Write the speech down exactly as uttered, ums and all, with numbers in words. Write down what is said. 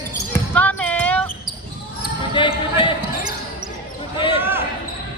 八秒。